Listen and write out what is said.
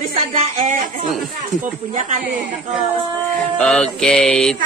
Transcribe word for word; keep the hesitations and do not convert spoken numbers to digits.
Sada eh. Kau punya kali. Okey.